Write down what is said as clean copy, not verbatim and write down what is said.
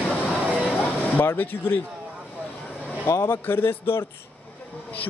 Barbecue Grill. Aa bak, karides 4. Şu.